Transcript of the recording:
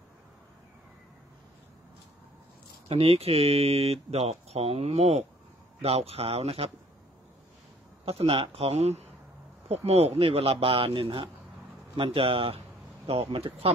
อันนี้คือดอกของโมก ดาวขาวนะครับ ลักษณะของ พวกโมกนี่เวลาบานเนี่ยนะฮะ มันจะ ดอกมันจะคว่ำ